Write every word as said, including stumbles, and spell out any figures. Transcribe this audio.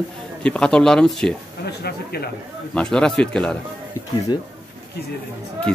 Tepa qatorlarimizchi? Mana shu расцветка lari. Mana shular расцветка lari. Ikki yuz ikki yuz ellik ming.